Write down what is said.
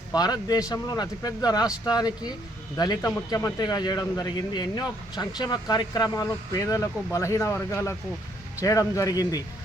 భారతదేశంలో అతిపెద్ద రాష్ట్రానికి దళిత ముఖ్యమంత్రిగా చేయడం జరిగింది. ఎన్నో సంక్షేమ కార్యక్రమాలు పేదలకు, బలహీన వర్గాలకు చేయడం జరిగింది.